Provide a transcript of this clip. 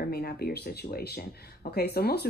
Or may not be your situation. Okay, so most